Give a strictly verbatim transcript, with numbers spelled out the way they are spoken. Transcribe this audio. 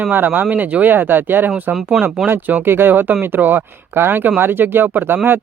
મારા મામીને જોયા હતા ત્યારે હું સંપૂર્ણપણે જ ચોંકી ગયો હતો મિત્રો, કારણ કે મારી જગ્યા ઉપર તમે.